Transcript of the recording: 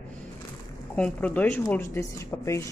Compro dois rolos desses de papel.